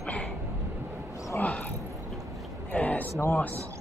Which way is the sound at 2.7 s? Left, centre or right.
Left.